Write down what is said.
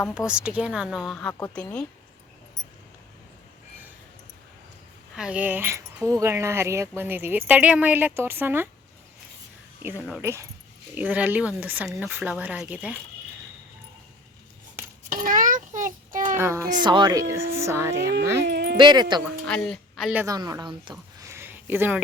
ಕಂಪೋಸ್ಟ್ಗೆ ನಾನು ಹಾಕೋತೀನಿ. ಹಾಗೆ ಹೂಗಳನ್ನ ಹರಿಯಕ್ಕೆ ಬಂದಿದ್ದೀವಿ. ತಡಿಯಮ್ಮ, ಇಲ್ಲೇ ತೋರ್ಸೋಣ. ಇದು ನೋಡಿ, ಇದರಲ್ಲಿ ಒಂದು ಸಣ್ಣ ಫ್ಲವರ್ ಆಗಿದೆ. ಸಾರಿ ಸಾರಿ ಅಮ್ಮ, ಬೇರೆ ತಗೋ. ಅಲ್ಲದಾವ ನೋಡ, ಅವ್ನು ತಗೋ. ಇದು ನೋಡಿ.